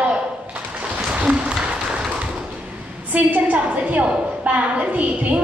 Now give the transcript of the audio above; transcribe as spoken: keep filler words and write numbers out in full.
Xin trân trọng giới thiệu bà Nguyễn Thị Thúy.